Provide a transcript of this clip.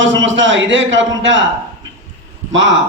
సంస్థ ఇదే కాకుండా మా.